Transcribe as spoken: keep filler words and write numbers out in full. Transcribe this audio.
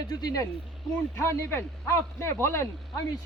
যদি নেন, কোনটা নেবেন আপনি বলেন, আমি।